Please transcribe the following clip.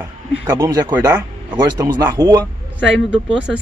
Acabamos de acordar, agora estamos na rua. Saímos do posto.